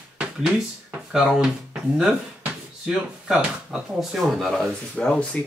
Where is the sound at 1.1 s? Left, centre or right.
Centre.